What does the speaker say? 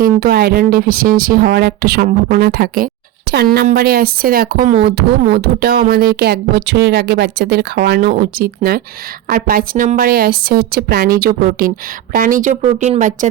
কিন্তু iron deficiency হওয়ার একটা সম্ভাবনা থাকে। 4 নম্বরে আসছে দেখো মধু। মধুটাও আমাদেরকে 1 বছরের আগে বাচ্চাদের খাওয়ানো উচিত নয়। আর 5 নম্বরে আসছে হচ্ছে প্রাণীজ প্রোটিন। প্রাণীজ প্রোটিন বাচ্চা।